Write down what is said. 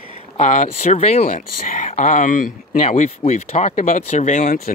Surveillance. Now, we've talked about surveillance.